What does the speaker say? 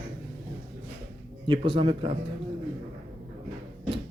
Nie poznamy prawdy.